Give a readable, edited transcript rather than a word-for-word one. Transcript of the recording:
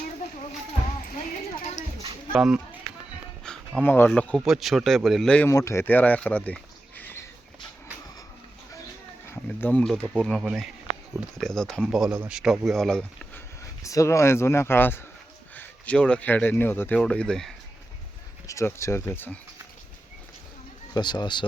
पण आम्हाला वाटलं खूपच छोटं आहे, पण हे लय मोठं आहे, 13 एकरात आहे. आम्ही दमलो तर पूर्णपणे. कुठंतरी आता थांबावं लागेल, स्टॉप घ्यावा लागेल. सगळं म्हणजे जुन्या काळात जेवढं खेड्यांनी होतं तेवढं इथं आहे. स्ट्रक्चर त्याचं कसं असं.